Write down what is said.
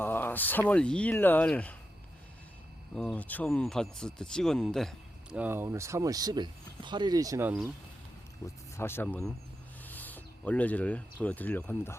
3월 2일 날 처음 봤을 때 찍었는데, 오늘 3월 10일 8일이 지난 다시 한번 얼레지를 보여드리려고 합니다.